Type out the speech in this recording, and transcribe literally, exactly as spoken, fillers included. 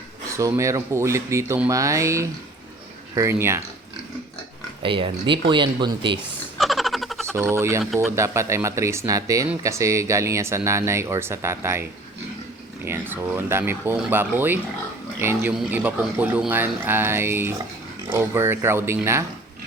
So meron po ulit ditong may hernia. Ayan, di po yan buntis. So yan po dapat ay matrace natin kasi galing yan sa nanay or sa tatay. Ayan, so ang dami pong baboy and yung iba pong kulungan ay overcrowding na.